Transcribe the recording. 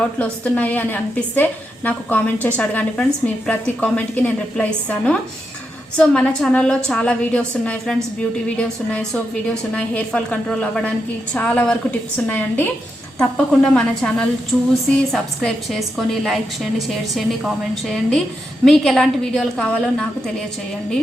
డౌట్లు వస్తున్నాయి అని అనిపిస్తే నాకు కామెంట్ చేసి అడగండి ఫ్రెండ్స్. మీ ప్రతి కామెంట్కి నేను రిప్లై ఇస్తాను. సో మన ఛానల్లో చాలా వీడియోస్ ఉన్నాయి friends, beauty videos ఉన్నాయి, సోప్ వీడియోస్ ఉన్నాయి, hair fall control అవ్వడానికి చాలా వరకు టిప్స్ ఉన్నాయండి. తప్పకుండా మన ఛానల్ చూసి సబ్స్క్రైబ్ చేసుకొని లైక్ చేయండి, షేర్ చేయండి, కామెంట్ చేయండి. మీకు ఎలాంటి వీడియోలు కావాలో నాకు తెలియచేయండి.